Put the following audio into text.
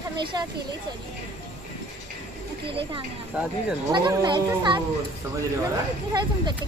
हमेशा अकेले चली, अकेले कामयाब। साथ ही चलते। मतलब मैं तो साथ समझ रहे हो ना? मतलब इतने सारे तुम करते।